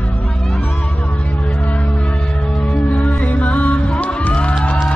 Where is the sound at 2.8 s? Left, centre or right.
Left.